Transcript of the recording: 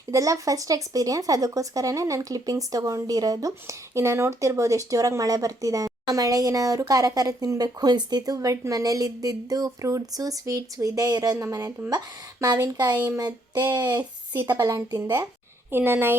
ಇದೆಲ್ಲ first experience, ಅದಕ್ಕೋಸ್ಕರನೇ ನಾನು ಕ್ಲಿಪ್ಪಿಂಗ್ಸ್ ತೊಗೊಂಡಿರೋದು. ಇನ್ನು ನೋಡ್ತಿರ್ಬೋದು ಎಷ್ಟು ಜೋರಾಗಿ ಮಳೆ ಬರ್ತಿದೆ. ಆ ಮಳೆಗೆ ಏನಾದ್ರು ಖಾರ ಖಾರ ತಿನ್ನಬೇಕು ಅನಿಸ್ತಿತ್ತು. ಬಟ್ ಮನೇಲಿದ್ದಿದ್ದು ಫ್ರೂಟ್ಸು, ಸ್ವೀಟ್ಸು ಇದೇ ಇರೋದು ನಮ್ಮ ಮನೆ ತುಂಬ. ಮಾವಿನಕಾಯಿ ಮತ್ತು ಸೀತಾಫಲ ಹಣ್ಣು ತಿಂದೆ. ಇನ್ನು.